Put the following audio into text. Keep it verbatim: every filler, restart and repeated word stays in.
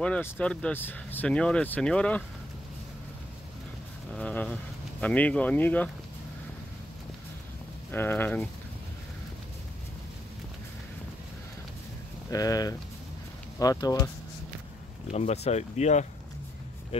Buenas tardes, señores, señora, uh, amigo, amiga, and uh, Ottawa, l'ambassade.